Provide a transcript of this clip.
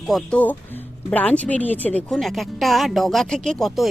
কত ব্রাঞ্চ বেরিয়েছে দেখুন, এক একটা ডগা থেকে কত।